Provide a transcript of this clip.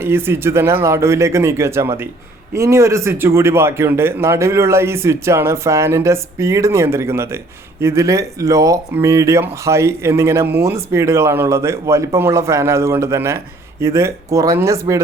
ഈ സ്വിച്ച് തന്നെ നടുവിലേക്ക് നീക്കി വെച്ചാൽ മതി. ഇനി ഒരു സ്വിച്ച് കൂടി ബാക്കിയുണ്ട്. നടുവിലുള്ള ഈ സ്വിച്ചാണ് ഫാനിന്റെ സ്പീഡ് നിയന്ത്രിക്കുന്നത്. ഇതിൽ law, medium, high എന്നിങ്ങനെ 3 സ്പീഡുകളാണുള്ളത്. വലിപ്പമുള്ള ഫാൻ ആയതുകൊണ്ട് തന്നെ ഇത് കുറഞ്ഞ സ്പീഡ്.